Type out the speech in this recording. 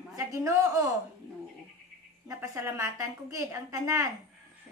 Sa Ginoo. Ginoo. Napasalamatan ko gid ang tanan.